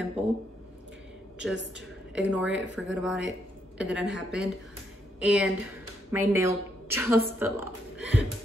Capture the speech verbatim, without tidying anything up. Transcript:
Pimple. Just ignore it, forget about it. It didn't happen. And my nail just fell off.